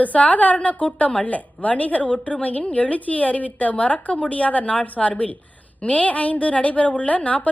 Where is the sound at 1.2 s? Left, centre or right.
Left.